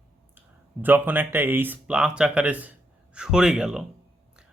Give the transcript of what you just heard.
যখন একটা H plus আকারে সরে গেল।